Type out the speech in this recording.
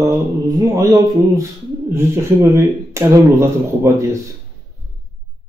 Зун аял чӀавуз зи чӀехибуру кӀерем лугьузвай тир Къубадиз.